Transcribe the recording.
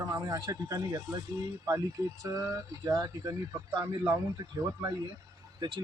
आम्ही अशा ठिकाणी घेतला की पालिकेचं ज्या ठिकाणी फक्त आम्ही लावून ते ठेवत नाही आहे त्याची.